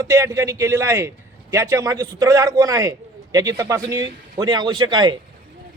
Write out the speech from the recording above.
ते या ठिकाणी केलेलं आहे, त्याच्या मागे सूत्रधार कोण आहे याची तपासणी होणे आवश्यक आहे.